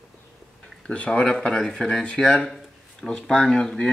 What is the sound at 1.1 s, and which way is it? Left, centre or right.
Speech, centre.